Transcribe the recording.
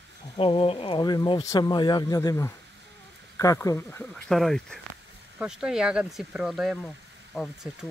Ovim ovcama, jagnjadima, kako, šta radite? Pa što jaganci prodajemo, ovce čuvamo.